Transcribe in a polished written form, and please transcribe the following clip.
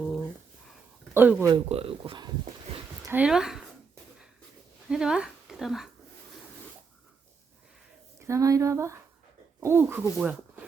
어이구, 어이구, 어이구. 자, 이리 와. 이리 와. 기다마. 기다마, 이리 와봐. 오, 그거 뭐야?